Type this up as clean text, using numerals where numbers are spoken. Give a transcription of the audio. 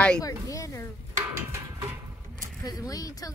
For dinner. Cause we ain't took.